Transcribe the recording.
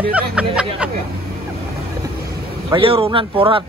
Bagi urunan porat.